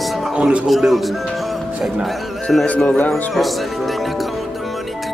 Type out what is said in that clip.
I own this whole building. It's like, nah. It's a nice little lounge spot.